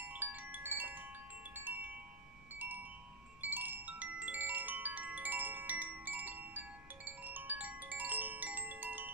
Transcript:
(no speech)